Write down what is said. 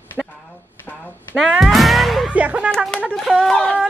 ครับครับ นั่นเสียงเขาน่ารักไหมล่ะทุกคน